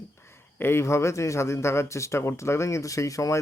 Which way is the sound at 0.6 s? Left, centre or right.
Left.